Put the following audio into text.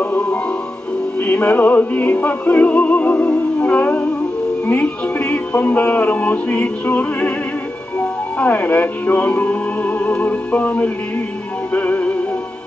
Die Melodie verklungen, nichts blieb von der Musik zurück, ein Echo nur von Liebe.